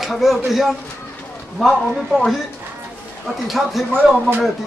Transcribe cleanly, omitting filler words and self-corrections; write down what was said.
Thla vel te hian ma awmi pawh hi a tih thlak theih mai awm mange tih.